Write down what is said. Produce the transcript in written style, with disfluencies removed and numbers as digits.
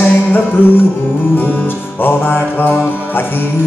The blues all night long. I keep.